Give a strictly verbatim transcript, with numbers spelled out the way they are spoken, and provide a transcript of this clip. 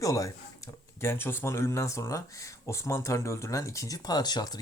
Bir olay. Genç Osman ölümünden sonra Osmanlı tarihinde öldürülen ikinci padişahtır.